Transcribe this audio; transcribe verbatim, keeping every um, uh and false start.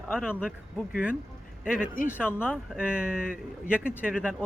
Aralık bugün. Evet, inşallah e, yakın çevreden.